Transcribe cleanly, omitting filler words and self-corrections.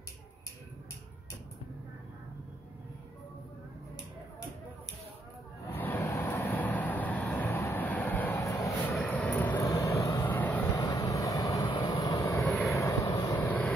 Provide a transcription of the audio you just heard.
(no speech)